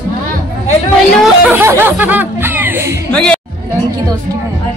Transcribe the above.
Hello. उनकी दोस्त की बहन।